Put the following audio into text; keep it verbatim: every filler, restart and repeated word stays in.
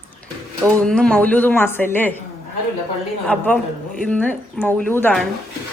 ഓ, ഇന്ന് മൗലൂദ് മാസല്ലേ? അപ്പം ഇന്ന് മൗലൂദാണ്.